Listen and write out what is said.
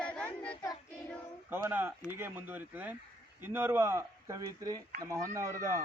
ತೊಟ್ಟಿಲು. ಕವನ ಹೀಗೆ ಮುಂದುವರಿತದೆ. ಇನ್ನೋರ್ವ ಕವಿಯಿತ್ರಿ ನಮ್ಮ ಹೊನ್ನಾವರದ.